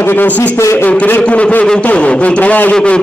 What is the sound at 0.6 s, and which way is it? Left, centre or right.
Speech, left.